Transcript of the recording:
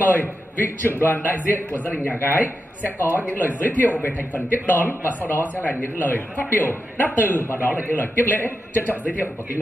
Mời vị trưởng đoàn đại diện của gia đình nhà gái sẽ có những lời giới thiệu về thành phần tiếp đón và sau đó sẽ là những lời phát biểu đáp từ và đó là những lời tiếp lễ. Trân trọng giới thiệu và kính.